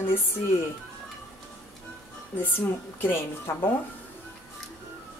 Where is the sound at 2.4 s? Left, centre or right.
Left.